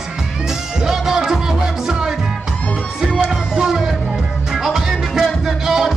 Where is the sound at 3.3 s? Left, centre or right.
Centre.